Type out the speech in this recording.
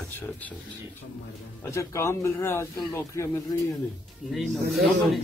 अच्छा, काम मिल रहा है आजकल, नौकरियां मिल रही हैं? नहीं। नहीं।